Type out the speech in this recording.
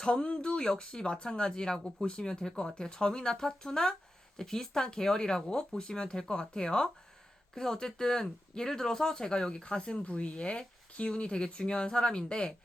점도 역시 마찬가지라고 보시면 될 것 같아요. 점이나 타투나 비슷한 계열이라고 보시면 될 것 같아요. 그래서 어쨌든 예를 들어서 제가 여기 가슴 부위에 기운이 되게 중요한 사람인데,